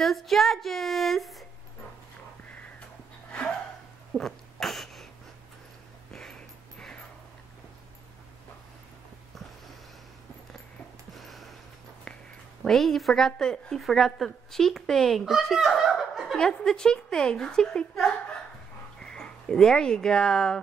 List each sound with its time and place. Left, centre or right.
0.0 s a woman's voice: centre
3.3 s a sound: centre
4.1 s cough: centre
6.1 s dog: centre
11.1 s a sound: centre
12.6 s a woman's voice: centre
16.4 s a woman's voice: centre